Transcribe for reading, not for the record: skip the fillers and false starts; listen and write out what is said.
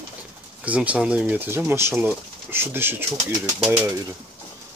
Kızım sana da yem getireceğim. Maşallah şu dişi çok iri, bayağı iri.